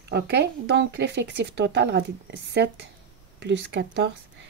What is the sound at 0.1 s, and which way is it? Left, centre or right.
Speech, right.